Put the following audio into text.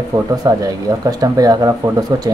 Photos आ जाएगी। और custom पे जाकर आप फ़ोटोज़ को चेंज।